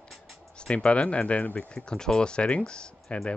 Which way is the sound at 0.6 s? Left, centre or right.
Centre.